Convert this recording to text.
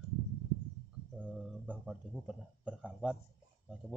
Mbah Umar Tubu pernah berkhalwat. Umar Tubu.